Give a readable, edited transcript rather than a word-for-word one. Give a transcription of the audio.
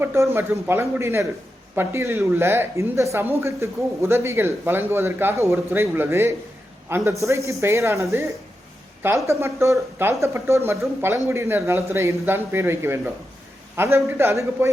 மற்றும் பழங்குடியினர் பட்டியலில் உள்ள இந்த சமூகத்துக்கு உதவிகள் வழங்குவதற்காக ஒரு துறை உள்ளது. அந்த துறைக்கு பெயரானது தாழ்த்தப்பட்டோர் மற்றும் பழங்குடியினர் நலத்துறை என்று தான் பெயர் வைக்க வேண்டும். அதை விட்டுட்டு அதுக்கு போய்